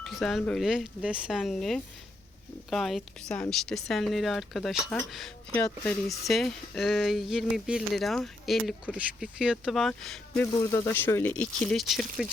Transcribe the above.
Güzel böyle desenli. Gayet güzelmiş desenleri arkadaşlar. Fiyatları ise 21 lira 50 kuruş bir fiyatı var. Ve burada da şöyle ikili çırpıcı.